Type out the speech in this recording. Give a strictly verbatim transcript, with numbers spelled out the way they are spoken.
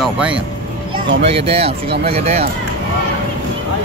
Oh, bam. She's gonna make it down. She's gonna make it down.